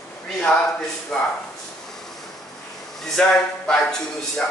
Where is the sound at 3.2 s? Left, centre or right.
Centre.